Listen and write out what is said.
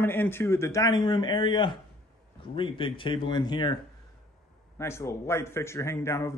Coming into the dining room area, great big table in here. Nice little light fixture hanging down over